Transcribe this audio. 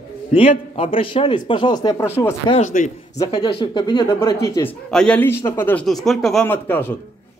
Нет? Обращались? Пожалуйста, я прошу вас, каждый, заходящий в кабинет, обратитесь. А я лично подожду, сколько вам откажут.